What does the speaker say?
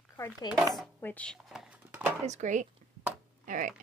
Card case, which is great. Alright.